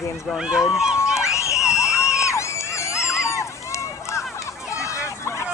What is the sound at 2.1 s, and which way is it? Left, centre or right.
Screaming, left.